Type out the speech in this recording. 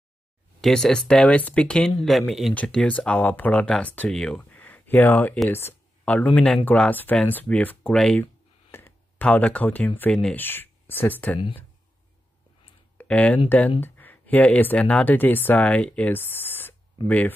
This is David speaking. Let me introduce our products to you. Here is aluminum glass fence with gray powder coating finish system. And then here is another design is with